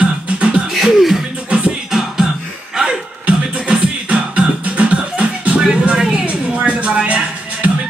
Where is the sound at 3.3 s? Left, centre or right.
Centre.